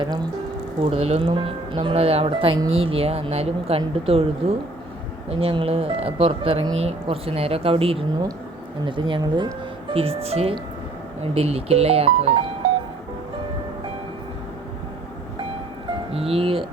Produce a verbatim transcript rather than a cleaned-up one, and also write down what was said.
കാരണം കൂടുതലൊന്നും നമ്മൾ അവിടെ തങ്ങിയില്ല. എന്നാലും കണ്ടു തൊഴുതു. ഞങ്ങൾ പുറത്തിറങ്ങി കുറച്ച് നേരമൊക്കെ അവിടെ ഇരുന്നു. എന്നിട്ട് ഞങ്ങൾ തിരിച്ച് ഡൽഹിക്കുള്ള യാത്ര. ഈ.